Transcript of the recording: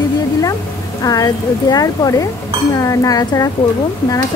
দিয়ে দিলাম। আর দেওয়ার পরে নাড়াচাড়া করব। নাড়াচাড়া।